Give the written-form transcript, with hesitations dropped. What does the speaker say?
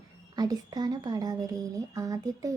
അടിസ്ഥാന പാഠാവലിയിലെ ആദ്യത്തെ.